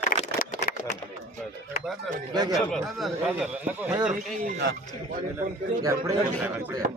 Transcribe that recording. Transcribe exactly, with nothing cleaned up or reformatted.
घ्या, पुढे या, पुढे या.